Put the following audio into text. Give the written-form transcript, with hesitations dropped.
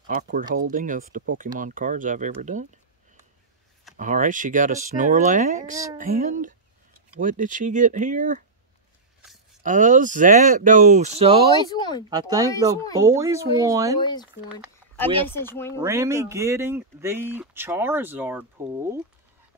Awkward holding of the Pokemon cards I've ever done. All right, she got a Snorlax, and what did she get here? A Zapdos. So boys won. I think the boys won. Boys won. I guess it's Remy getting the Charizard pull.